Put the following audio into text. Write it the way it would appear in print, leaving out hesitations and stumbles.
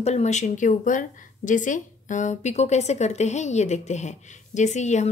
Simple machine के ऊपर जैसे पिको कैसे करते हैं ये देखते हैं। जैसे ये हम।